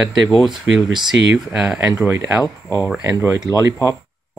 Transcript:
That they both will receive Android L or Android Lollipop.